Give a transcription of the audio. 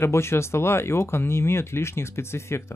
Рабочего стола и окон не имеют лишних спецэффектов.